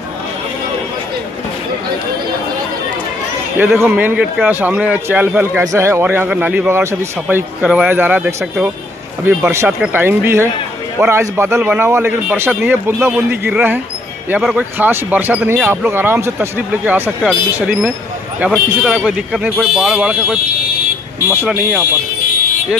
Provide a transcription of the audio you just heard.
ये देखो main gate का सामने चहल पहल कैसा है और यहाँ का नाली वगैरह से भी सफाई करवाया जा रहा है, देख सकते हो। अभी बरसात का टाइम भी है और आज बादल बना हुआ लेकिन बरसात नहीं है, बूंदा बूंदी गिर रहा है। यहाँ पर कोई ख़ास बरसात नहीं है, आप लोग आराम से तशरीफ़ लेके आ सकते हैं अजमेर शरीफ में। यहाँ पर किसी तरह कोई दिक्कत नहीं, कोई बाढ़ वाड़ का कोई मसला नहीं है यहाँ पर। ये।